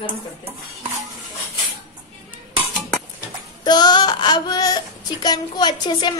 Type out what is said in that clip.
तो अब चिकन को अच्छे से।